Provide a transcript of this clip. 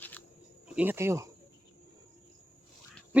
Ingat kayo.